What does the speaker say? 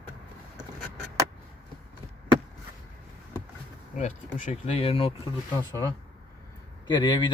Evet, bu şekilde yerine oturttuktan sonra geriye vida.